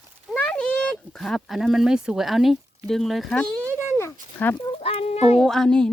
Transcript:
นั่นอีก ครับ อันนั้นมันไม่สวย เอานี่ ดึงเลยครับ สีนั่นน่ะ ครับ ทุกอันเลย โอ้ อันนี้